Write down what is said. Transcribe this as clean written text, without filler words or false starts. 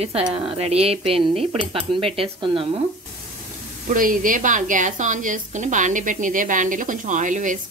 Ready అయిపోయింది. ఇప్పుడు ఇది పక్కన పెట్టేసుకుందాము. ఇప్పుడు ఇదే గ్యాస్ ఆన్ చేసుకుని బాండీ పెట్టిన ఇదే బాండీలో కొంచెం ఆయిల్.